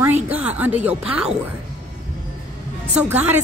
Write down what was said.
Bring God under your power. So God is